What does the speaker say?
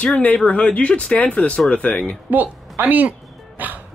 Your neighborhood, you should stand for this sort of thing. Well, I mean,